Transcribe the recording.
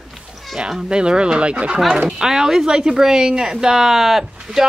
Yeah, they really like the corn. I always like to bring the dog.